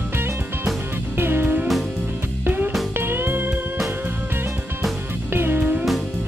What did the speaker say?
(no speech)